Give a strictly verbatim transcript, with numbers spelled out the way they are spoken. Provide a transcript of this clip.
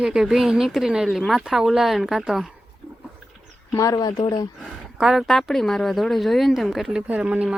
કે ભીં નીકળીને એટલે માથા ઉલાળે ને કાં તો મારવા દોડે, કારક તાપડી મારવા દોડે. જોયું ને તેમ કેટલી ફેર મની.